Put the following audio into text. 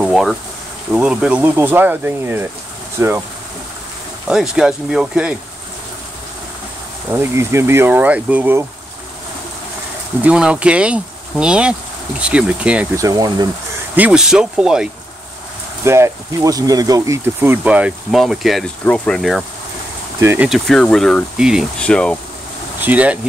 Water with a little bit of Lugol's iodine in it. So I think this guy's gonna be okay. I think he's gonna be all right, Boo Boo. You doing okay? Yeah? I just gave him the can because I wanted him. He was so polite that he wasn't gonna go eat the food by Mama Cat, his girlfriend there, to interfere with her eating. So, see that?